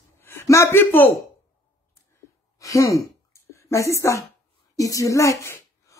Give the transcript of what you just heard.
My people, my sister, if you like,